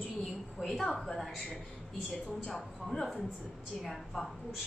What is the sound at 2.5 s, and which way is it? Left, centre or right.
Speech, centre.